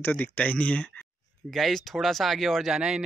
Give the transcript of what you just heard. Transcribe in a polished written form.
तो दिखता ही नहीं है। गाइस थोड़ा सा आगे और जाना है।